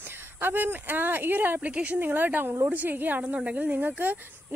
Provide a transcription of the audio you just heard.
അപ്പം ഈ ഒരു ആപ്ലിക്കേഷൻ നിങ്ങൾ ഡൗൺലോഡ് ചെയ്യുകയാണെന്നുണ്ടെങ്കിൽ നിങ്ങൾക്ക്